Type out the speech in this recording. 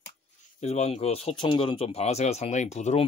일반 그 소총들은 좀 방아쇠가 상당히 부드러운.